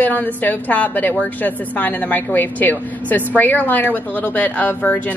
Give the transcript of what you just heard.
Good on the stovetop, but it works just as fine in the microwave too. So spray your liner with a little bit of virgin